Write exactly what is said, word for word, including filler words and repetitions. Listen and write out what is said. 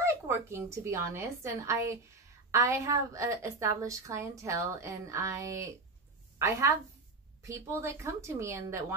Like working, to be honest, and I I have a established clientele, and I I have people that come to me and that want.